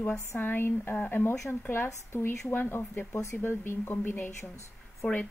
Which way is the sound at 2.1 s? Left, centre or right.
Left.